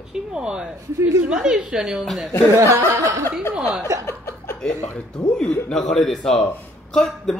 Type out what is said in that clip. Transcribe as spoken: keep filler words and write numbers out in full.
キモい。いつまで一緒におんねん。キモい。え、あれどういう流れでさ、帰って。